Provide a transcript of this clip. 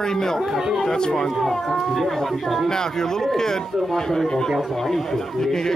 Milk. That's fun. Now, if you're a little kid, you can get